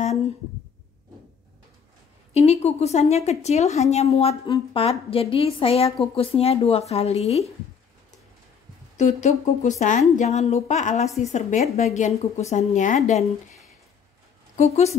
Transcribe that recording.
Ini kukusannya kecil, hanya muat 4, jadi saya kukusnya 2 kali. Tutup kukusan, jangan lupa alasi serbet bagian kukusannya dan kukus.